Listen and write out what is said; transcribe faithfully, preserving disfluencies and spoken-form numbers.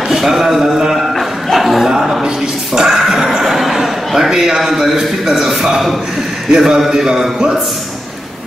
Schalalala, laber mich nicht voll. Danke, Jan, und deine Spielplatzerfahrung. Ja, war, die war kurz.